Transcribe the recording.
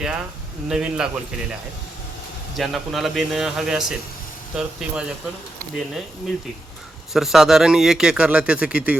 त्या नवीन लागवड केलेल्या आहेत. ज्यांना कुणाला बेणं हवे असेल तर ते माझ्याकडं बेणे मिळतील. सर, साधारण एक एकरला त्याचं किती?